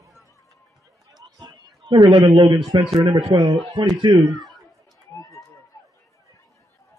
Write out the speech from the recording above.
Number 11, Logan Spencer. Number 22.